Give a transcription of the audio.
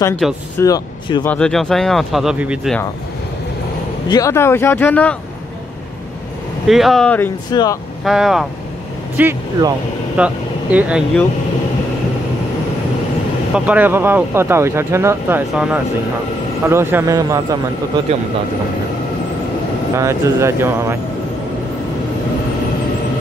394哦，7发车将3号操作 PP 字样，以及二代尾小圈的1204哦，开往基隆的 ANU 886885二代尾小圈的在双南11号。啊，如果下面的话，咱们多多点我们到这个。刚才这是再见，拜拜。